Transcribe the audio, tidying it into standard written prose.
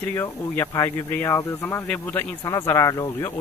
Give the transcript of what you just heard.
O yapay gübreyi aldığı zaman ve bu da insana zararlı oluyor.